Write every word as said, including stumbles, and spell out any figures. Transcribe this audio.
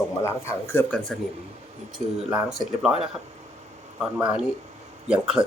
ส่งมาล้างถังเคลือบกันสนิมนี่คือล้างเสร็จเรียบร้อยแล้วครับ ตอนมานี่ยังเคลอะ